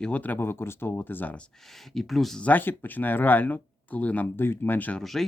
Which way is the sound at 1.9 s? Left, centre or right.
Centre.